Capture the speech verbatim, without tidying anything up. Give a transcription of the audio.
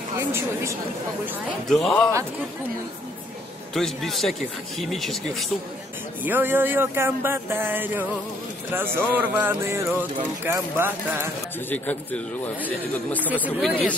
Я ничего, видишь, только побольше. Да? От куркумы. То есть без всяких химических штук? Йо-йо-йо, комбат орёт, разорванный рот у комбата. Кстати, как ты жила все эти годы? Мы с тобой сколько,